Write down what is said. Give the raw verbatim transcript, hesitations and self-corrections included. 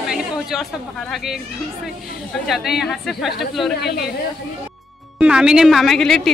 मैं ही पहुँची और सब बाहर आ गए एकदम से। अब जाते हैं यहाँ से फर्स्ट फ्लोर के लिए। मामी ने मामा के लिए।